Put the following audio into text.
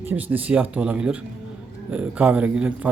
Kimisinde siyah da olabilir. Kahverengi renk fark.